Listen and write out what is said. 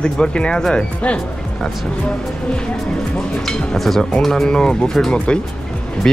একবার কি নেওয়া যায়? হ্যাঁ। আচ্ছা আচ্ছা আচ্ছা, অন্যান্য বুফের মতোই।